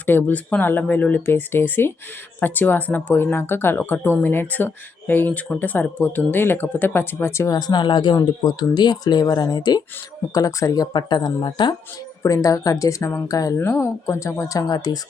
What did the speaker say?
Table spoon అల్లం వెల్లుల్లి paste వేసి పచ్చి వాసన పోయినాక ఒక 2 మినిట్స్ వేయించుకుంటే సరిపోతుంది. లేకపోతే పచ్చి పచ్చి వాసన అలాగే ఉండిపోతుంది, ఫ్లేవర్ అనేది ముక్కలకు సరిగా పట్టదనమాట. ఇప్పుడు ఇందాక కట్ చేసిన వంకాయలను కొంచెం కొంచెంగా తీసుకు.